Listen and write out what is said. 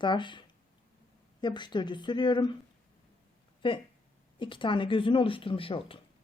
Yapıştırıcı sürüyorum ve iki tane gözünü oluşturmuş oldum.